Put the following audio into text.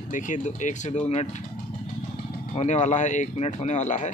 देखिए 1 से 2 मिनट होने वाला है, 1 मिनट होने वाला है।